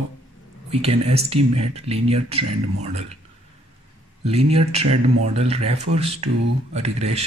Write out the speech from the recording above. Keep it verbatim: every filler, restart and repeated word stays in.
We can estimate linear trend model. Linear trend model refers to a regression.